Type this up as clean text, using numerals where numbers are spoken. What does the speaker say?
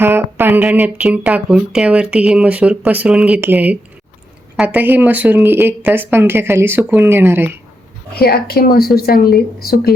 हा पांढरा नॅपकिन टाकून त्यावरती हे मसूर पसरून घेतले आहेत. आता हे मसूर मी 1 तास पंख्याखाली सुकवून घेणार आहे. हे अख्खे मसूर चांगले सुकले.